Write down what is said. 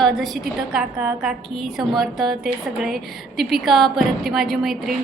जशी तिथं काका काकी समर्थ ते सगळे, दीपिका, परत ती माझी मैत्रीण.